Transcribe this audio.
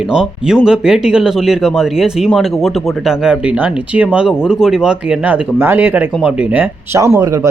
இவங்க பேட்டிகள்ல சொல்லியிருக்க மாதிரியே சீமானுக்கு ஓட்டு போட்டுட்டாங்க அப்படின்னா நிச்சயமாக 1 கோடி வாக்கு என்ன அதுக்கு மேலேயே கிடைக்கும் அப்படின்னு ஷாம் அவர்கள்.